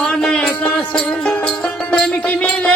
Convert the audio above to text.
অনেক আছে, প্রেম কি মিলে?